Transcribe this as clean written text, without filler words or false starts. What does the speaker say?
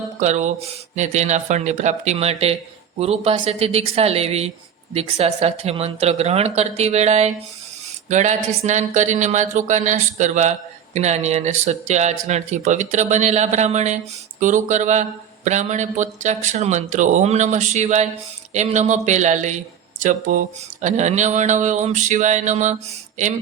કરવો ને તેના ફળની પ્રાપ્તિ માટે ગુરુ પાસેથી દીક્ષા લેવી. દીક્ષા સાથે મંત્ર ગ્રહણ કરતી વેળાએ ગળાથી સ્નાન કરીને માતૃકા નાશ કરવા. જ્ઞાની અને સત્ય આચરણથી પવિત્ર બનેલા બ્રાહ્મણે ગુરુ કરવા. બ્રાહ્મણે પંચાક્ષર મંત્ર ઓમ નમઃ શિવાય એમ નમઃ પહેલા લઈ જપો અને અન્ય વર્ણોએ ઓમ શિવાય નમઃ એમ.